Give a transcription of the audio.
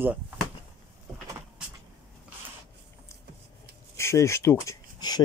6 штук.